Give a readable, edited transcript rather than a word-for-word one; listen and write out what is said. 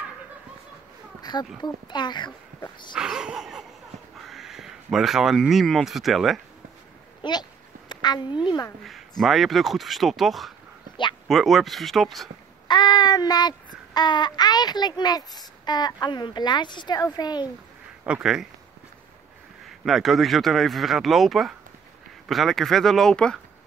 Gepoept en geplast. Maar dat gaan we aan niemand vertellen, hè? Nee, aan niemand. Maar je hebt het ook goed verstopt, toch? Ja. Hoe heb je het verstopt? Eigenlijk met allemaal blaadjes eroverheen. Oké. Nou, ik hoop dat je zo meteen even gaat lopen. We gaan lekker verder lopen.